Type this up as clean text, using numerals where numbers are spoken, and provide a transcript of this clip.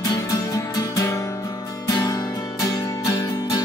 (no speech)